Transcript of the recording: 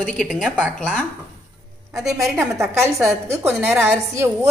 கொதிக்கட்டுங்க, பார்க்கலாம். அதே மாதிரி நம்ம தக்காளி சாதத்துக்கு கொஞ்ச நேரம் அரிசியை ஊற